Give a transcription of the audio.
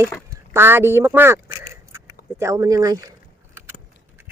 ตาดีมากๆ จะเอามันยังไง